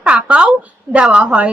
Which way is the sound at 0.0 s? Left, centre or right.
Centre.